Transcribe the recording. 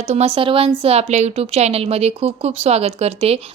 तुम्हा सर्वांचं आपल्या यूट्यूब चॅनलमध्ये खूप खूप स्वागत करते.